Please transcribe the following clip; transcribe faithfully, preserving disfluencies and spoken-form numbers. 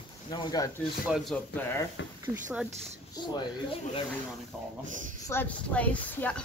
Then we got two sleds up there. Two sleds. Sleighs, whatever you want to call them. Sleds, sleighs, yeah.